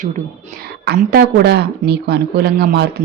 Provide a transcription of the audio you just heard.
చూడు, అంతా కూడా నీకు అనుకూలంగా మారుతుంది.